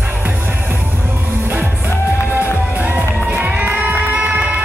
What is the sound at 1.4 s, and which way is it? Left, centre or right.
Music, right.